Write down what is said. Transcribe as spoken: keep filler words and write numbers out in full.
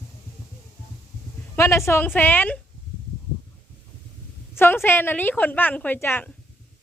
วันละสองแสน สองแสนอะลีคนบ้านคอยจ้าง